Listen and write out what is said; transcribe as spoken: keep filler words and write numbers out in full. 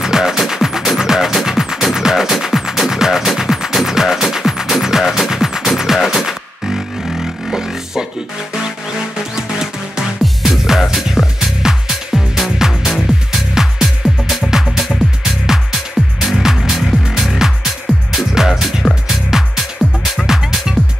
Acid, acid, acid, acid, acid, acid, acid. Motherfucker. Acid tracks. Acid tracks.